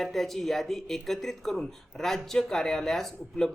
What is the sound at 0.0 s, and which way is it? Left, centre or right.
Speech, centre.